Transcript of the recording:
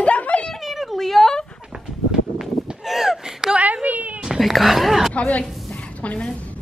Is that why you needed Leah? No, Emmy. Oh my God. Probably like 20 minutes.